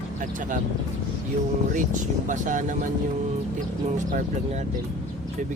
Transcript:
At saka yung rich, yung basa naman yung tip ng spark plug natin. So ibig